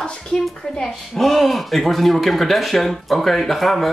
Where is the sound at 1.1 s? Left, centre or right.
Centre.